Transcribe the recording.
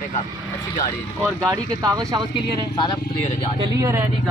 अच्छी गाड़ी है। और गाड़ी के कागज शागज क्लियर है? सारा क्लियर है। क्लियर है जी।